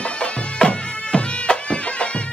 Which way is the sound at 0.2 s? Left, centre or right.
Left.